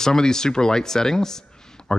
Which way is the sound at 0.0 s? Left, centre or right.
Centre.